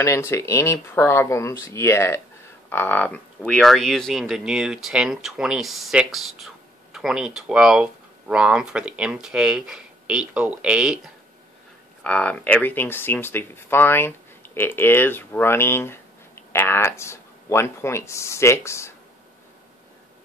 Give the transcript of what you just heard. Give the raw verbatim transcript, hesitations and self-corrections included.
Into any problems yet. Um, we are using the new ten twenty-six twenty twelve ROM for the M K eight oh eight. Um, everything seems to be fine. It is running at one point six.